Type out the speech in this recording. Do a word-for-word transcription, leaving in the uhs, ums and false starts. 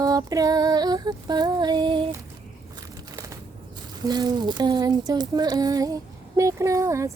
อบรักไป นั่งอ่านจดหมายไม่กล้า